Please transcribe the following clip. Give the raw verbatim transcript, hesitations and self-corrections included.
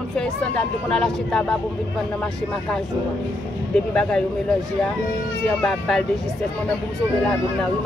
Fè estanda, m te konn al achte taba pou m vin vann nan mache Makajou a. Depi bagay yo melanje a, se anba bal de jistès mwen menm pou m sove lavi m nan ri.